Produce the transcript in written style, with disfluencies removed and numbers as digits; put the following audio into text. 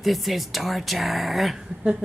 This is torture.